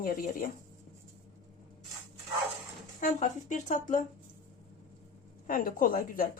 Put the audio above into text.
Yarı yarıya. Hem hafif bir tatlı hem de kolay, güzel.